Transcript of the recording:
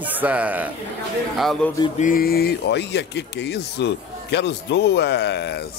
Alô, Bibi. Olha, que que é isso? Quero as duas.